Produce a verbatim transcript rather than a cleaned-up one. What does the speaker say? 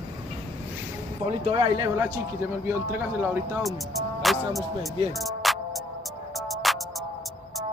Pablito, ve ahí lejos la chiqui, se me olvidó entregársela ahorita, hombre. Ahí estamos, pues, bien.